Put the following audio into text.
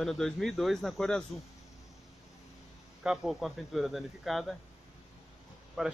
Ano 2002 na cor azul. Capô com a pintura danificada. Para.